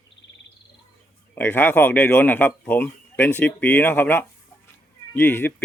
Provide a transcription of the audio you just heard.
ไว้ขาคอกได้โดนนะครับ ผมเป็น10 ปีนะครับเนาะ20